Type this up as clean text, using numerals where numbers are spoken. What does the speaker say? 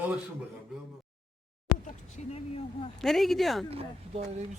Alışsın bakalım. Çiğnemiyorum ha. Nereye gidiyorsun? Bu daireyi bir